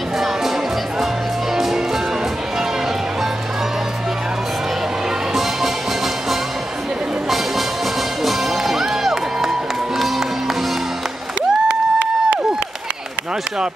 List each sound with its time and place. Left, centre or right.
1.5 s music: centre
5.3 s music: centre
8.2 s music: centre
11.6 s a sound: right